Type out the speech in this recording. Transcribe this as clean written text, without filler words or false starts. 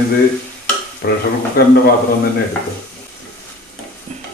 ഇത് പ്രഷർ കുക്കറിന്റെ പാത്രം തന്നെ എടുത്തു.